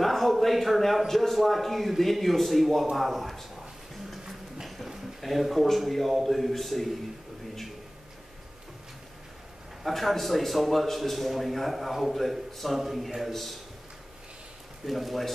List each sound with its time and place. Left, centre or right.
0.0 s a man's voice: centre
4.1 s a sound: centre
5.2 s a man's voice: centre
9.8 s a man's voice: centre
14.9 s a man's voice: centre